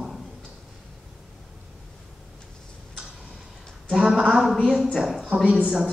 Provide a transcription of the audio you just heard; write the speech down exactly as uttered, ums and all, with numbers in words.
Vid. Det här med arbete har blivit centralt.